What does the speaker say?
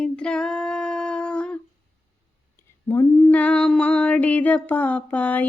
ಮುನ್ನ ಮಾಡಿದ ಪಾಪ.